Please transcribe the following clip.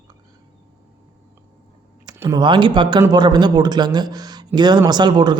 நம்ம வாங்கி பக்கன்னு போடுற அப்படின்னு தான் போட்டுக்கலாங்க. இங்கே வந்து மசால் போட்டிருக்காங்க.